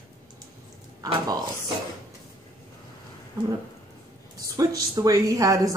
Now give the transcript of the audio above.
Eyeballs. I'm gonna switch the way he had his